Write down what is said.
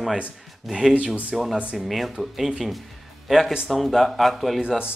Mas desde o seu nascimento, enfim, é a questão da atualização.